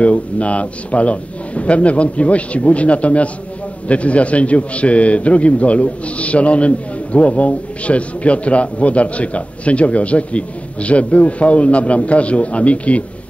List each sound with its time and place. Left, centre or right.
0.0 s a man's voice: left